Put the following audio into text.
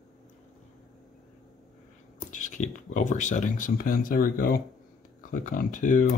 Just keep oversetting some pins. There we go. Click on 2.